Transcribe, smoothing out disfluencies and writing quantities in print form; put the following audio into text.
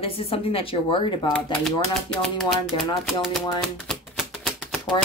This is something that you're worried about, that you're not the only one, they're not the only one. Taurus.